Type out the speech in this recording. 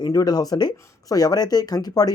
Individual house అండి. So ఎవరైతే కంకిపాడు